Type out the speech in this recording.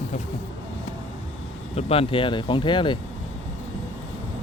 ครับ รถบ้านแท้เลยของแท้เลย